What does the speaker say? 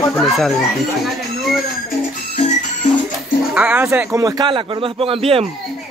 Comenzar el picho. Háganse como escala, pero no se pongan bien.